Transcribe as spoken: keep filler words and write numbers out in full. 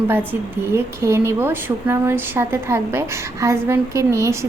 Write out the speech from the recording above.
ভাজি দিয়ে খেয়ে নিব। শুকনো মরিচ সাথে থাকবে। হাজব্যান্ডকে নিয়ে এসে।